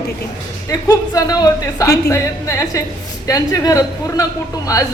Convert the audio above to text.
ते खूप जण होते, सांगता येत नाही असे. त्यांच्या घरात पूर्ण कुटुंब आज.